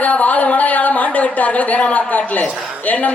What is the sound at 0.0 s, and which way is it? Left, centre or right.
Speech, left.